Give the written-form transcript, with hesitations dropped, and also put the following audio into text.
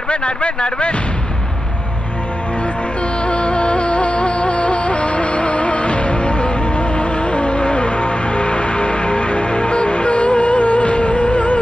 Naidupeta.